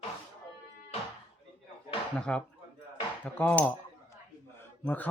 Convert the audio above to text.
นะครับ แล้วก็ เมื่อเข้า